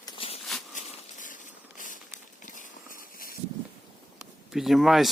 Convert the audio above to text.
Піднімаюсь.